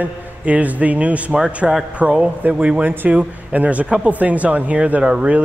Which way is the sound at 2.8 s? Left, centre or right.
Right.